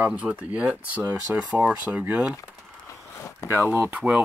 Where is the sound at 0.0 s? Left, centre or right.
Right.